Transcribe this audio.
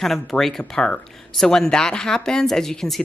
Kind of break apart. So when that happens, as you can see,